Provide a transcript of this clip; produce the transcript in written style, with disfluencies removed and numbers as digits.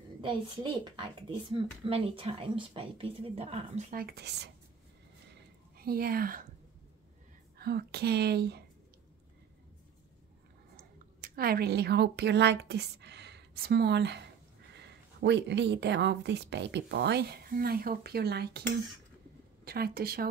They sleep like this many times, babies with the arms like this. Yeah. Okay. I really hope you like this small video of this baby boy, and I hope you like him. Try to show.